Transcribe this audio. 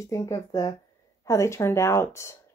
Think of how they turned out.